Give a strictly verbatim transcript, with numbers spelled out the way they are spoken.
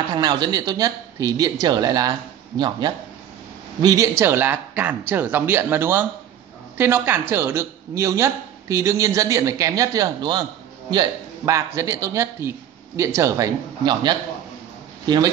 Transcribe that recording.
Thằng nào dẫn điện tốt nhất thì điện trở lại là nhỏ nhất. Vì điện trở là cản trở dòng điện mà, đúng không? Thế nó cản trở được nhiều nhất thì đương nhiên dẫn điện phải kém nhất chưa, đúng không? Như vậy bạc dẫn điện tốt nhất thì điện trở phải nhỏ nhất thì nó mới.